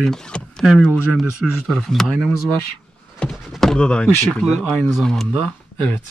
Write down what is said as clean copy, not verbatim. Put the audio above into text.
Hem yolcu hem de sürücü tarafında aynamız var. Burada da aynı şekilde. Işıklı aynı zamanda. Evet.